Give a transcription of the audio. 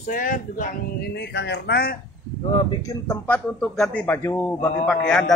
Juga ini Kang Erna bikin tempat untuk ganti baju, bagi pakaian.